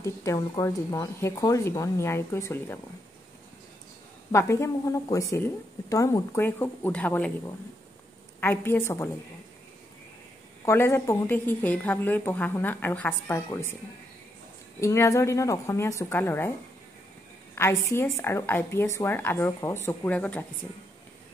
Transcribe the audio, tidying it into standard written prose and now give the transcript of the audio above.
তেওঁলোকৰ শেষৰ জীৱন নিয়াৰিকৈ চলি যাব। বাপেকে মোহনক কৈছিল, তই মোতকৈ এখোপ উধাব লাগিব, IPS হ'ব লাগিব। কলেজত পঢ়োঁতে সি সেই ভাৱ লৈ পঢ়া শুনা আৰু সাজপাৰ কৰিছিল। ইংৰাজৰ দিনত অসমীয়া চোকা ল'ৰাই ICS আৰু IPS হোৱাৰ আদৰ্শ চকুৰ আগত ৰাখিছিল।